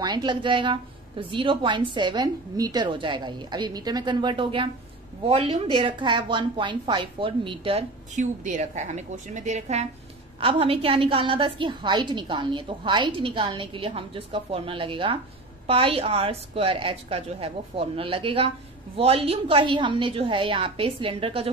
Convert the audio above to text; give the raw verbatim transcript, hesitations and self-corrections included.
Point लग जाएगा तो zero point seven metre हो जाएगा ये। अब ये मीटर में कन्वर्ट हो गया। वॉल्यूम दे रखा है one point five four metre cube दे रखा है, हमें क्वेश्चन में दे रखा है। अब हमें क्या निकालना था, इसकी हाइट निकालनी है। तो हाइट निकालने के लिए हम जो इसका फॉर्मूला लगेगा पाई R square H का जो है वो फॉर्मूला लगेगा। वॉल्यूम का ही हमने जो है यहाँ पे सिलेंडर का जो।